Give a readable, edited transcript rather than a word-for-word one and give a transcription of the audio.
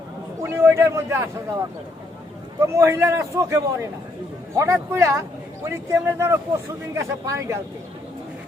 উনি ওইটার মধ্যে আসা যাওয়া করে। তো মহিলারা চোখে পড়ে না। হঠাৎ করে উনি কেমনে যেন পরশু দিন গেছে পানি ঢালতে।